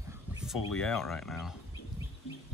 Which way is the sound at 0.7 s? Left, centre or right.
Centre.